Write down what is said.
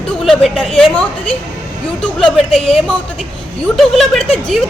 యూట్యూబ్లో పెట్టారు, ఏమవుతుంది? యూట్యూబ్లో పెడితే ఏమవుతుంది? యూట్యూబ్లో పెడితే జీవితం.